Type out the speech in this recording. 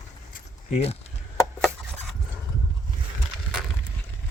І.